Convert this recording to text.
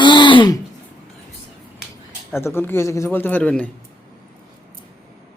এতক্ষণ কি হয়েছে কিছু বলতে পারবেন না?